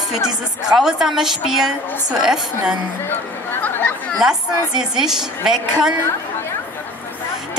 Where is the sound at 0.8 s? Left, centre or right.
Centre.